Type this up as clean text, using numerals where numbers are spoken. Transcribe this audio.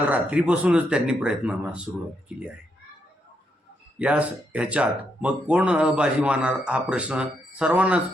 रात्रीपासूनच त्यांनी प्रयत्नांना सुरुवात केली आहे. ह्याच्यात मग कोण बाजी मारणार हा प्रश्न सर्वांनाच.